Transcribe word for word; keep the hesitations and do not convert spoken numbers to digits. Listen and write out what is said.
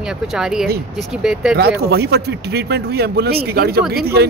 या कुछ आ रही है जिसकी बेहतर। रात को वहीं पर ट्रीटमेंट हुई, एम्बुलेंस की गाड़ी जब गई थी?